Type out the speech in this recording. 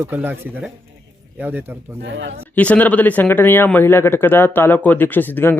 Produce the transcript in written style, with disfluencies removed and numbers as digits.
ಕಲ್ಲು ಹಾಕ್ಸಿದ್ದಾರೆ, ಯಾವುದೇ ಥರ ತೊಂದರೆ ಇಲ್ಲ. ಈ ಸಂದರ್ಭದಲ್ಲಿ ಸಂಘಟನೆಯ ಮಹಿಳಾ ಘಟಕದ ತಾಲೂಕು ಅಧ್ಯಕ್ಷ ಸಿದ್ಧಗಂಗಾ.